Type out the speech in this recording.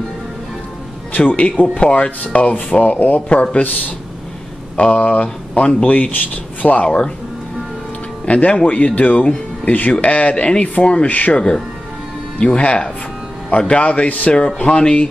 To equal parts of all-purpose unbleached flour. And then what you do is you add any form of sugar you have. Agave syrup, honey.